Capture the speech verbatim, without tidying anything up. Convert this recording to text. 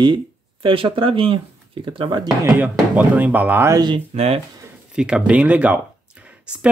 E fecha a travinha. Fica travadinha aí, ó. Bota na embalagem, né? Fica bem legal. Espero